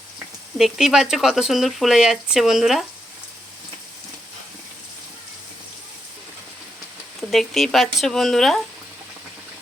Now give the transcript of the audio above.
দেখতেই পাচ্ছ কত সুন্দর ফুলে যাচ্ছে বন্ধুরা। তো দেখতেই পাচ্ছ বন্ধুরা।